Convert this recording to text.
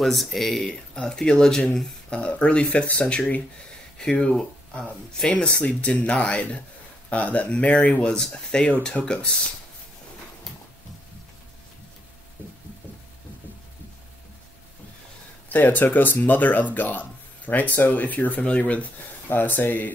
Was a theologian, early 5th century, who famously denied that Mary was Theotokos. Theotokos, mother of God, right? So if you're familiar with, say,